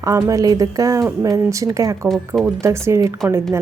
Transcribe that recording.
ಆಮೇಲೆ ಇದಕ್ಕೆ ಮೆಣಸಿನ್ಕಾಯಿ ಹಾಕ್ಕೋಬೇಕು, ಉದ್ದಾಗಿ ಸೀಳಿ ಇಟ್ಕೊಂಡಿದ್ನಲ್ಲ.